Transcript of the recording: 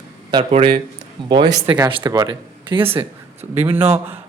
তারপরে ভয়েস থেকে আসতে পারে, ঠিক আছে? বিভিন্ন।